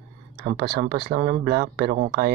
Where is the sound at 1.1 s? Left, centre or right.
Right.